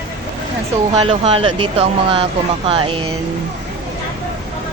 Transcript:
So, halo-halo dito ang mga kumakain.